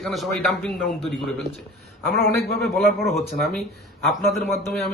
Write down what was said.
সেখানে সবাই dumping ground তৈরি করে ফেলছে। আমরা অনেকভাবে বলার পরও হচ্ছে না। আমি আপনাদের মাধ্যমে আমি